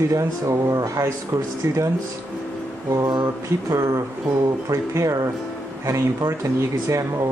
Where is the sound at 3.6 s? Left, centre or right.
Right.